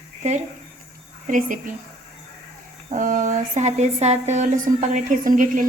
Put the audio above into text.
तर रेसिपी 6 ते 7 लसूण पाकळ्या ठेचून घेतलेल्या.